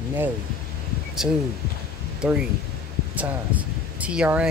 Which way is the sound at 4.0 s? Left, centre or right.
Centre.